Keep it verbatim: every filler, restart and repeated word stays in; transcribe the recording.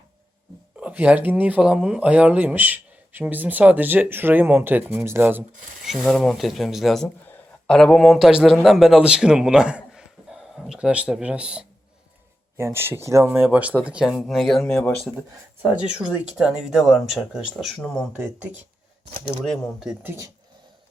Bak, gerginliği falan bunun ayarlıymış. Şimdi bizim sadece şurayı monte etmemiz lazım. Şunları monte etmemiz lazım. Araba montajlarından ben alışkınım buna. Arkadaşlar, biraz yani şekil almaya başladı. Kendine gelmeye başladı. Sadece şurada iki tane vida varmış arkadaşlar. Şunu monte ettik. Bir de buraya monte ettik.